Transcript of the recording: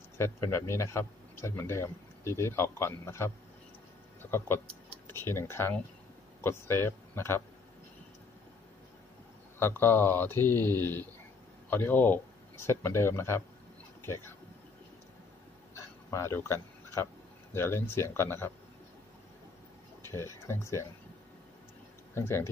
เซตเป็นแบบนี้นะครับ เซตเหมือนเดิม delete ออกก่อนนะครับ แล้วก็กดคีย์หนึ่งครั้ง กด save นะครับ แล้วก็ที่ audio เซตเหมือนเดิมนะครับ โอเคครับ มาดูกันนะครับ เดี๋ยวเร่งเสียงก่อนนะครับ โอเค เร่งเสียง เร่งเสียงที่